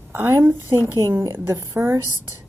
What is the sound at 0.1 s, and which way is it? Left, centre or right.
A woman's voice, right.